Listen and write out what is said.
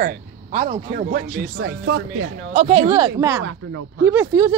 I don't care what you say. Fuck that. Okay, look, ma'am. He refuses.